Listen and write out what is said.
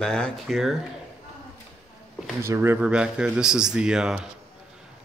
Back here, there's a river back there. This is the